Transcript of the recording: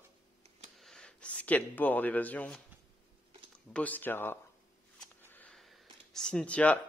Skateboard Évasion, Boskara, Cynthia,